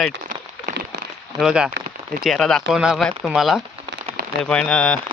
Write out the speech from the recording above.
हे बघा, हे चेहरा दाखवणार नाहीत तुम्हाला हे पण.